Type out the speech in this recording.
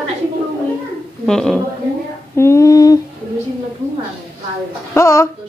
Heeh. Sing mlebu nganu. Oh.